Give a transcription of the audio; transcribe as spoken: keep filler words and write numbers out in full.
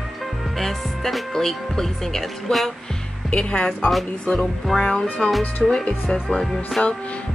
Aesthetically pleasing as well. It has all these little brown tones to it. It says love yourself.